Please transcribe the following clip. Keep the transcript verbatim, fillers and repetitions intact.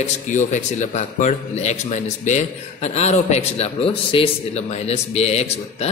X Q of x એટલે ભાગફળ એટલે x minus બે અને are of x એટલે આપણો શેષ એટલે માઇનસ બે એક્સ વત્તા.